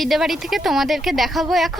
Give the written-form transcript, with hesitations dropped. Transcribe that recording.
দিদা বাড়ি থেকে তোমাদেরকে দেখাবো এখন।